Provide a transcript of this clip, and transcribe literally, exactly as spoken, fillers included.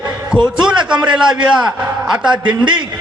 खोचून कमरेला विळा, आता दिंडी.